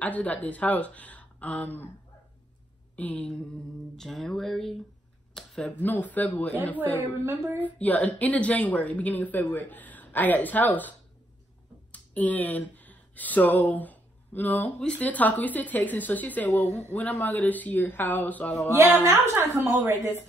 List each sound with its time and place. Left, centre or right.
0.0 s a woman's voice: centre
3.0 s a woman's voice: left
3.9 s speech: centre
5.3 s a sound: centre
5.8 s a woman's voice: left
7.2 s speech: right
7.6 s a woman's voice: centre
19.0 s a woman's voice: right